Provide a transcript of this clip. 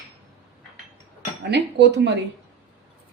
અને કોથમરી.